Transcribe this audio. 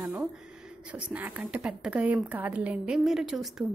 So snack అంటే పెద్దగా ఏం కాదులేండి, మీరు చూస్తూ.